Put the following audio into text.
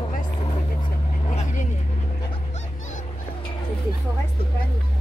Forest, c'était comme ça. Dès qu'il est né. C'était Forest et Panique.